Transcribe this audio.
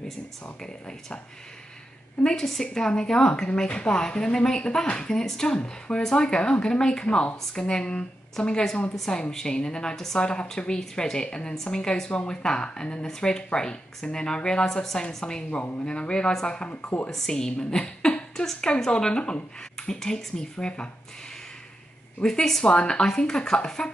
Isn't, so I'll get it later. And they just sit down, they go, oh, I'm going to make a bag, and then they make the bag and it's done. Whereas I go, oh, I'm going to make a mask, and then something goes wrong with the sewing machine, and then I decide I have to rethread it, and then something goes wrong with that, and then the thread breaks, and then I realise I've sewn something wrong, and then I realise I haven't caught a seam, and it just goes on and on. It takes me forever. With this one, I think I cut the fabric.